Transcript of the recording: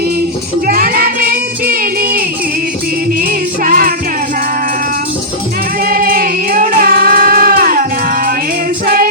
గళమెత్తి నీ కీర్తిని చాటనా. నజరేయుడా నా యేసయ్యా.